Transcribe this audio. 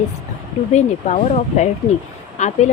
દુબેને power of attorney આપેલ.